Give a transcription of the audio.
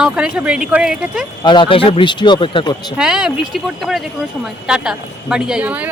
ওখানে সব রেডি করে রেখেছে। আর আকাশে বৃষ্টিও অপেক্ষা করছে। হ্যাঁ, বৃষ্টি পড়তে পারে যে কোনো সময়। টাটা, বাড়ি যাই।